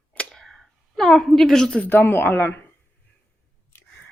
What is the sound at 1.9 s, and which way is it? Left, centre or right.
Speech, left.